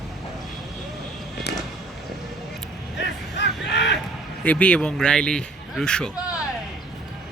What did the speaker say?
AB এবং Rilee Rossouw.